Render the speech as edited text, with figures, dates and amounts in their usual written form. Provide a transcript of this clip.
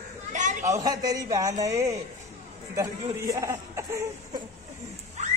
अब तेरी बहन है ये, डर क्यों रही है?